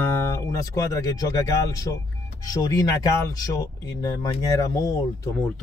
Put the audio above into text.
Una squadra che gioca calcio, sciorina calcio in maniera molto molto